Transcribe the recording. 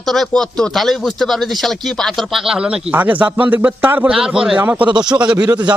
ভাই কত, তাহলেই বুঝতে পারবে যে শালা কি পাথর পাগলা হলো নাকি। আগে জাতমান দেখবে, তারপরে ফোন দেয়। আমার কথা দর্শক, আগে ভিডিওতে।